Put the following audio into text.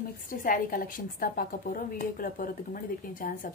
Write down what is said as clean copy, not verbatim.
Mixed saree collections தான் பார்க்க போகிறோம். வீடியோக்குள்ளே போகிறதுக்கு முன்னாடி இதுக்கு சேனல்.